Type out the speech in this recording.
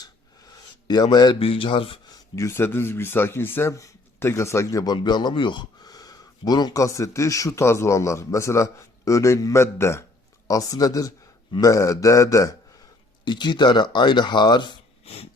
Ama eğer birinci harf gösterdiğimiz gibi sakin ise tekrar sakin yapan bir anlamı yok. Bunun kastettiği şu tarz olanlar. Mesela örneğin medde. Aslı nedir? M, D, D. İki tane aynı harf.